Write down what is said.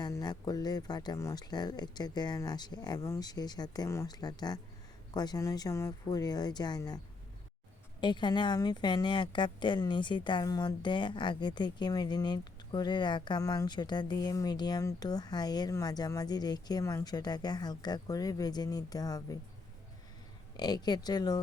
রান্না করলে বাটা মশলার একটা ঘ্রাণ আসে এবং সে সাথে মশলাটা কষানোর সময় পুড়েও যায় না। এখানে আমি প্যানে 1 কাপ তেল নিয়েছি, তার মধ্যে আগে থেকে ম্যারিনেট করে রাখা মাংসটা দিয়ে মিডিয়াম টু হাইয়ের মাঝামাঝি রেখে মাংসটাকে হালকা করে ভেজে নিতে হবে। এক্ষেত্রে লো